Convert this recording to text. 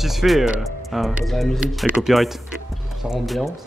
Il se fait. Ah, La musique. Les copyright. Ça rentre bien.